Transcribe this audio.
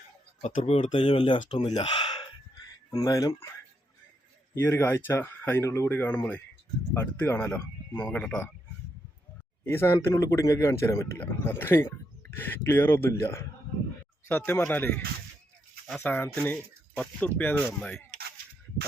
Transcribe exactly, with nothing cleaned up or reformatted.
പത്ത് റുപ്യ കൊടുത്തു കഴിഞ്ഞാൽ വലിയ നഷ്ടമൊന്നുമില്ല. എന്തായാലും ഈ ഒരു കാഴ്ച അതിന്റെ ഉള്ളിൽ കൂടി കാണുമ്പോഴേ അടുത്ത് കാണാലോ. നോക്കട്ടെട്ടാ. ഈ സാധനത്തിനുള്ളിൽ കൂടി നിങ്ങൾക്ക് കാണിച്ചു തരാൻ പറ്റില്ല, അത്രയും ക്ലിയർ ഒന്നുമില്ല. സത്യം പറഞ്ഞാലേ ആ സാധനത്തിന് പത്ത് റുപ്യ അത് നന്നായി.